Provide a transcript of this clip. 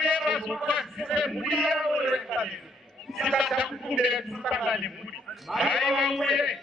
Vazokwazise mhuri yavo yekwanero. Saka takukumbira tisangane mhuri. Mai vauye.